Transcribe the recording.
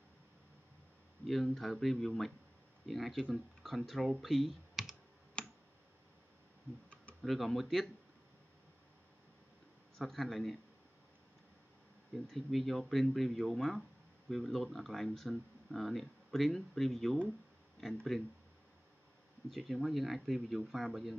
យើងត្រូវ preview មិនយើងអាចចុច Control P ឬក៏មួយទៀត shortcut ឡើយនេះយើង tick វាយក print preview មកវា load កន្លែងម៉ាស៊ីននេះ print preview and print ចុចចឹងមកយើងអាច preview file របស់យើង។